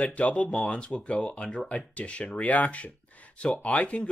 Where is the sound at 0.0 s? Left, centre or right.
Left.